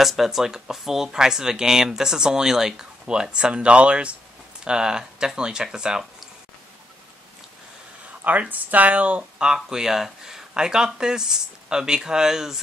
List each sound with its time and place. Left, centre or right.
0.0 s speech: centre
8.2 s speech: right
9.5 s speech: centre